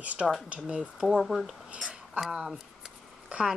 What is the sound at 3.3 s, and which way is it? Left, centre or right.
Speech, right.